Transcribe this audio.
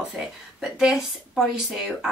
But this bodysuit,